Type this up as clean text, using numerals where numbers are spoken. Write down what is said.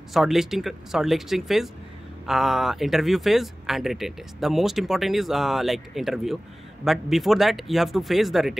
Shortlisting phase, interview phase, and written test. The most important is like interview, but before that you have to face the written.